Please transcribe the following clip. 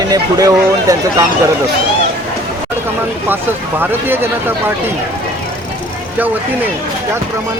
पुढे होऊन त्यांचं काम करत असतो. क्रमांक 65 भारतीय जनता पार्टीच्या वतीने त्याचप्रमाणे.